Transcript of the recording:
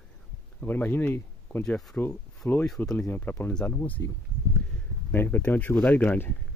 Agora imagina aí, quando tiver flor e fruta ali em cima para polinizar, não consigo, né? Vai ter uma dificuldade grande.